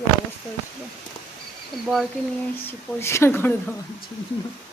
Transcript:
অবস্থা হয়েছিল। বরকে নিয়ে এসেছি পরিষ্কার করে দেওয়ার জন্য।